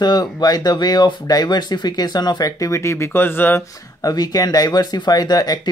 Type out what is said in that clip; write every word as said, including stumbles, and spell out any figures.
By the way of diversification of activity, because uh, we can diversify the activity.